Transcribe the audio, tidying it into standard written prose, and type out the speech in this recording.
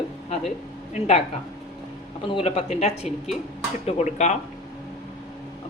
അത് ഉണ്ടാക്കാം. അപ്പോൾ നൂലപ്പത്തിന്റെ അച്ചിലേക്ക് ഇട്ട് കൊടുക്കാം.